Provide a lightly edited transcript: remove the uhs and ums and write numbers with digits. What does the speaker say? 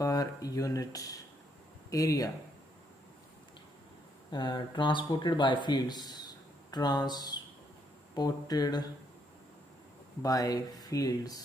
Per unit area transported by fields, transported by fields.